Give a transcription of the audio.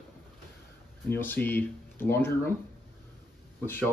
And you'll see the laundry room with shelves.